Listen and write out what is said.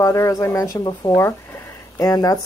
Butter, as I mentioned before, and that's